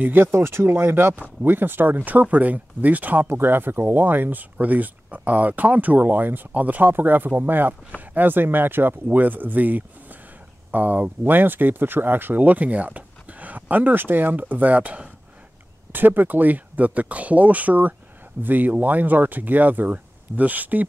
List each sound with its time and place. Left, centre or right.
0.0 s speech: right
0.3 s speech: right
3.3 s speech: right
15.9 s speech: right